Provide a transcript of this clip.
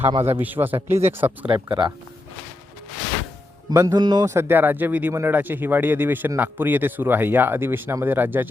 हा माझा विश्वास आहे. प्लीज एक सबस्क्राईब करा. बंधूंनो, सध्या राज्य विधिमंडळाचे हिवाळी अधिवेशन नागपूर येथे सुरू आहे. या अधिवेशनामध्ये राज्याचे